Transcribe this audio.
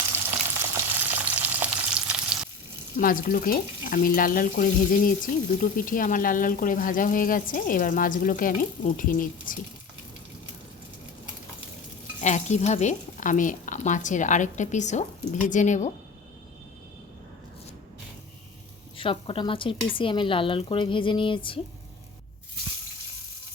মাছগুলোকে আমি লাল লাল করে ভেজে নিয়েছি। দুটো পিঠে আমার লাল লাল করে ভাজা হয়ে গেছে। এবার মাছগুলোকে আমি উঠিয়ে নিচ্ছি। একইভাবে আমি মাছের আরেকটা পিসও ভেজে নেব। সবকটা মাছের পিসই আমি লাল লাল করে ভেজে নিয়েছি।